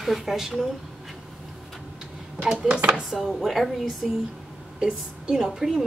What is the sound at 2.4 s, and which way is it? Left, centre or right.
Speech, centre.